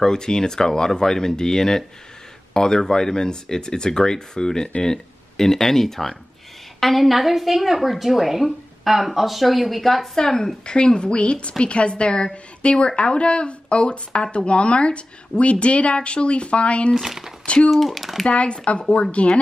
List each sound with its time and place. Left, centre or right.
0.0 s a woman's voice: left; by 10.0 s centre
10.1 s speech: centre; by 16.9 s left
16.9 s speech: centre
17.6 s a woman's voice: centre
18.2 s speech: left